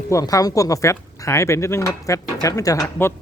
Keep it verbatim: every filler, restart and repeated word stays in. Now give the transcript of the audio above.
กว้างภาพมันกว้างกับแฟตหายไปนิดนึงครับแฟตแฟตมันจะบ่